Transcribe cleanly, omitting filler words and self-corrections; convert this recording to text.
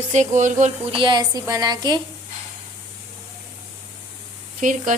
उससे गोल गोल पूरियाँ ऐसी बना के फिर।